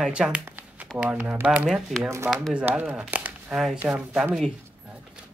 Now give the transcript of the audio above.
200. Còn 3 mét thì em bán với giá là 280.000. Đấy.